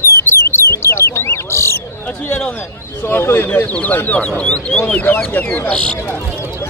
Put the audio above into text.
No, you don't want to.